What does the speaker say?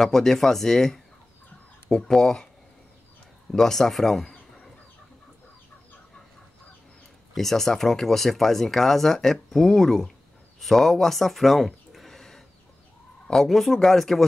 Para poder fazer o pó do açafrão. Esse açafrão que você faz em casa é puro, só o açafrão. Alguns lugares que